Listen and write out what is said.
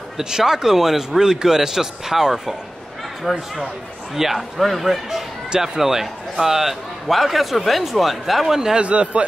The chocolate one is really good. It's just powerful. It's very strong. Yeah. It's very rich. Definitely. Wildcat's Revenge one. That one has the